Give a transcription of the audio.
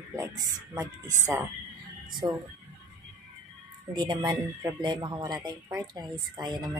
Complex mag-isa. So, hindi naman problema kung wala tayong partner is kaya naman.